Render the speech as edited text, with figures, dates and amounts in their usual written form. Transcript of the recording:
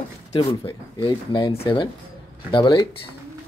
555, 89788.